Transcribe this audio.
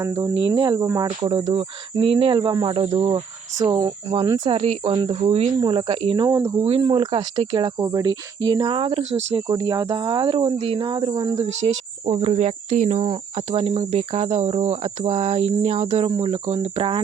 ಅಂದು ನೀನೇ ಅಲ್ವ ಮಾಡಿಕೊಡೋದು, ನೀನೇ ಅಲ್ವಾ ಮಾಡೋದು. ಸೊ ಒಂದು ಸಾರಿ ಒಂದು ಹೂವಿನ ಮೂಲಕ, ಏನೋ ಒಂದು ಹೂವಿನ ಮೂಲಕ ಅಷ್ಟೇ ಕೇಳಕ್ಕೆ ಹೋಗಬೇಡಿ, ಏನಾದರೂ ಸೂಚನೆ ಕೊಡಿ. ಯಾವುದಾದ್ರೂ ಒಂದು ಏನಾದರೂ ಒಂದು ವಿಶೇಷ ಒಬ್ಬರು ವ್ಯಕ್ತಿನೋ ಅಥವಾ ನಿಮಗೆ ಬೇಕಾದವರು ಅಥವಾ ಇನ್ಯಾವುದರ ಮೂಲಕ ಒಂದು ಪ್ರಾಣಿ.